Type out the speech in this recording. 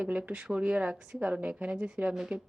এগুলো একটু সরিয়ে রাখছি, কারণ এখানে যে সিরামিকের